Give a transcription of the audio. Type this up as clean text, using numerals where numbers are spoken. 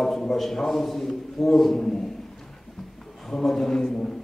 У вашій галузі кожному громадянину.